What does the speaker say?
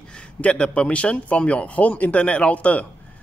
Get the permission from your home internet router.